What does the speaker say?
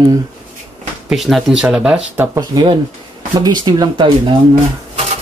Fish natin sa labas. Tapos ngayon, mag-steam lang tayo ng